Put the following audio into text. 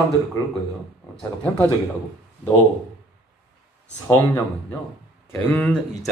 사람들은 그럴 거예요. 제가 편파적이라고. 너 성령은요, 굉장히.